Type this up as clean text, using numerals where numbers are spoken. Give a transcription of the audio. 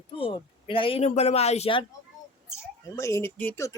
Ito, pinaiinom ba na maayos yan? Ay, mainit dito.